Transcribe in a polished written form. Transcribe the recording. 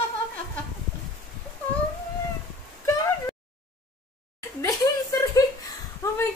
Oh my God! Day 3! Oh my